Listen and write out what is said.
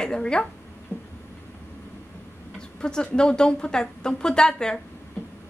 There we go. Put some, no, don't put that there.